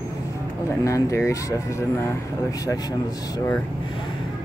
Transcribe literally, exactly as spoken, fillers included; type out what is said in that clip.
All that non-dairy stuff is in the other section of the store.